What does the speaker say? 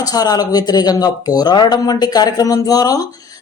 ఆచారాలకు వ్యతిరేకంగా పోరాడడం వంటి కార్యక్రమం ద్వారా.